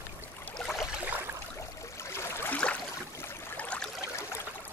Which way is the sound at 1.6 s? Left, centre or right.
Left.